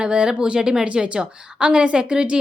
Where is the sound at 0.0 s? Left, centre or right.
Right.